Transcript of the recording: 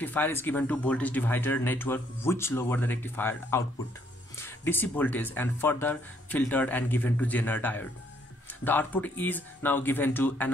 Rectifier is given to voltage divider network, which lower the rectifier output DC voltage and further filtered and given to Zener diode. The output is now given to